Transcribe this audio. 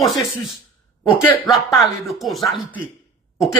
Pwosesis, ok, lè w ap pale de kozalite, ok.